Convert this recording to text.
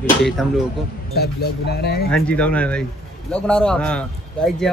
जो चाहिए था हम लोगों को। सब ब्लॉग बना रहे हैं। हाँ जी, ब्लॉग बना रहे भाई। ब्लॉग बना रहे हो आप? हाँ। गाइस।